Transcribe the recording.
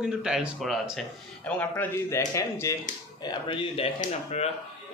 কিন্তু টাইলস করা আছে। এবং আপনারা যদি দেখেন আপনারা।